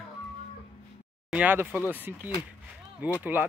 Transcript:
O cunhado falou assim que do outro lado.